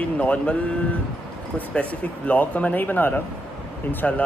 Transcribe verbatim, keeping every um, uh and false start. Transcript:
Normal कोई specific vlog तो मैं नहीं बना रहा, इंशाल्लाह।